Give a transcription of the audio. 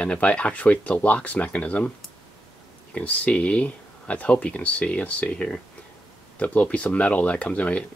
And if I actuate the locks mechanism, you can see, I hope you can see, let's see here, the little piece of metal that comes in.